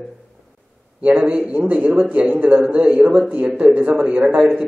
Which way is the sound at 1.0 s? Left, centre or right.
Right.